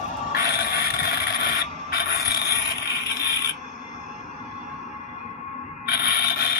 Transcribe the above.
(no speech)